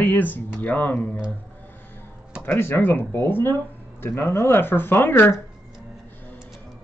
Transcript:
Thaddeus Young. Thaddeus Young's on the Bulls now? Did not know that for Funger.